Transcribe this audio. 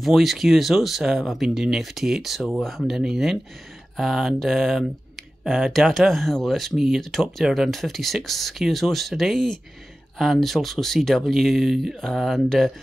Voice QSOs, I've been doing FT8, so I haven't done any then. And data, well, that's me at the top there, done 56 QSOs today. And there's also CW and